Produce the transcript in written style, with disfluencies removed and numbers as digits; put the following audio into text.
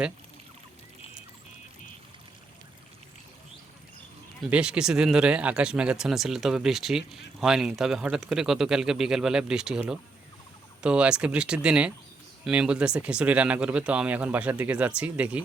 বেশ কিছুদিন ধরে আকাশ মেঘাচ্ছন্ন ছিল, তবে বৃষ্টি হয়নি। তবে হঠাৎ করে গতকালকে বিকেলবেলায় বৃষ্টি হলো। তো আজকে বৃষ্টির দিনে মেয়ে বলতেছে খিচুড়ি রান্না করবে, তো আমি এখন বাসার দিকে যাচ্ছি, দেখি।